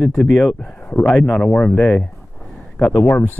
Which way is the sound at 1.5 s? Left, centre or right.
Centre.